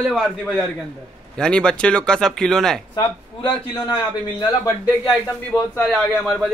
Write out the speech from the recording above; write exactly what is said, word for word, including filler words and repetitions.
वारसी बाजार के अंदर। यानी बच्चे लोग का सब खिलौना है। सब पूरा खिलौना यहाँ पे मिलने वाला। बर्थडे के आइटम भी बहुत सारे आ गए हमारे पास।